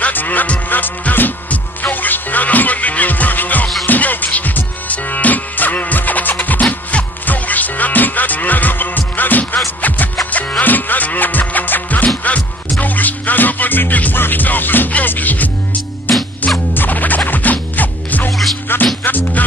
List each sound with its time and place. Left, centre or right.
0.0 s music: left
16.7 s music: left
18.7 s music: left